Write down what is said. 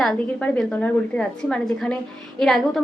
লালদিঘির পাড়ে বেলতলার গলিতে যাচ্ছি, মানে যেখানে এর আগেও তো।